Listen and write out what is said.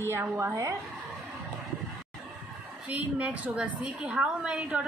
दिया हुआ है। फिर नेक्स्ट होगा सी कि how many total.